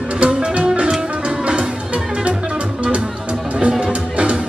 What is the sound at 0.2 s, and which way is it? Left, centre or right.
Music, right.